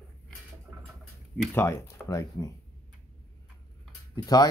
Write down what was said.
You tie it like me. You tie